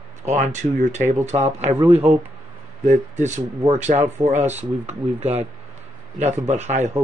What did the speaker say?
onto your tabletop. I really hope that this works out for us. We've got nothing but high hopes.